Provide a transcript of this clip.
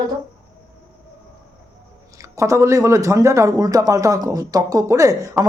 কথা বললেই বলো ঝঞ্ঝাট আর উল্টা পাল্টা তর্ক করে।